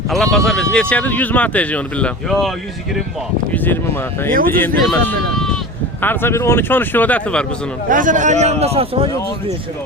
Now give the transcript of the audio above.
Allah bazar versin. Neçədir? 100 manat deyəcək onu bilirəm. Yo, 120 manat. 120 manat. Niyə ucuz deyirsən belə? Harasa bir 12-13 kilo da əti var quzunun. Ben sana əl yanında satsan, ona ucuz deyirsən.